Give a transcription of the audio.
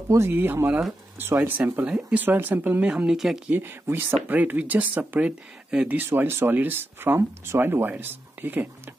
Suppose ये हमारा soil sample है। इस सॉइल सैंपल में हमने क्या किए, we just separate the soil solids from soil voids, ठीक है।